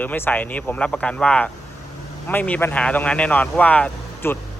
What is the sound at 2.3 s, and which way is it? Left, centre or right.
Speech, left.